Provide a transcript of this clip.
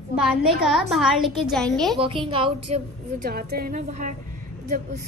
बांधने का बाहर लेके जाएंगे। वॉकिंग आउट जब वो जाते हैं ना बाहर, जब उस।